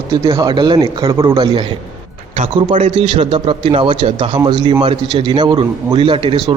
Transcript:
मृतदेह आढळल्याने खळबळ उडाली आहे. ठाकूरपाडा येथील श्रद्धाप्राप्ती नावाच्या 10 मजली इमारतीच्या जिन्यावरून मुलीला टेरेसवरून.